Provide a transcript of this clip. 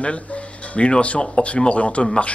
Mais une innovation absolument orientée marché.